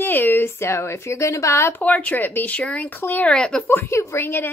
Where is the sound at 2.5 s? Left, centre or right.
Left.